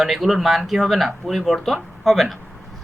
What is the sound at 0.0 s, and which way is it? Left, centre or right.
Speech, centre.